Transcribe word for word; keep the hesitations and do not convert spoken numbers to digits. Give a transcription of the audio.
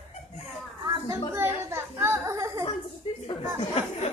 А другой вот так.